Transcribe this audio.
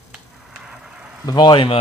The volume